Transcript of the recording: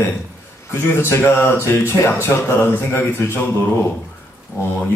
그 중에서 제가 제일 최약체였다라는 생각이 들 정도로.